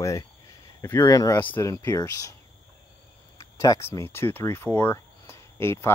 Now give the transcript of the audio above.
If you're interested in Pierce, text me 234-854.